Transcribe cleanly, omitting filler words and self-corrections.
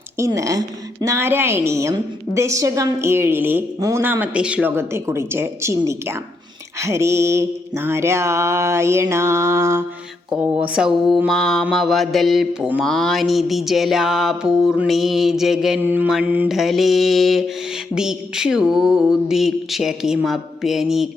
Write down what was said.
ഇന്ന് നാരായണീയം ദശകം 7-ലെ മൂന്നാമത്തെ ശ്ലോകത്തെക്കുറിച്ച് ചിന്തിക്കാം. ഹരേ നാരായണ. കോസൗ മാമവദൽ പുമാനിധി ജലാപൂർണേ ജഗന്മണ്ഡലേ ദിക്ഷു ദ്വീക്ഷ്യ കിമപ്യനി.